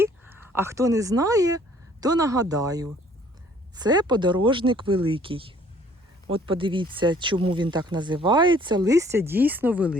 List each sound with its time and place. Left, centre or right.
0.0 s speech: centre